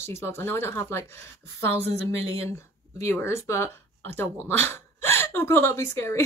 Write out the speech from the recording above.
These vlogs. I know I don't have like thousands and million viewers, but I don't want that. Oh god, that'd be scary.